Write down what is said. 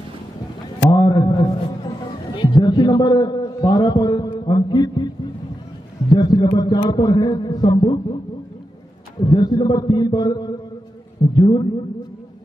और Jersey number 12 पर अंकित, Jersey number 4 पर है शंभू, जर्सी नंबर 3 पर जून।